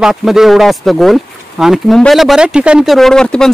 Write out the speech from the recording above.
आतमध्ये एवढं असतं गोल. आणि मुंबईला बऱ्याच ठिकाणी ते रोडवरती पण.